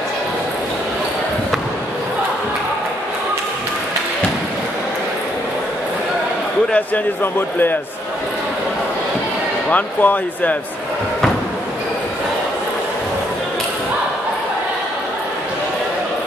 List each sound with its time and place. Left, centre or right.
9.7 s speech: left